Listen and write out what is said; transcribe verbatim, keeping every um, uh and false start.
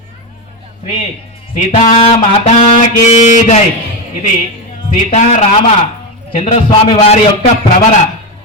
శ్రీ సీతామాతాకీ జై. ఇది సీతారామ చంద్రస్వామి వారి యొక్క ప్రవర.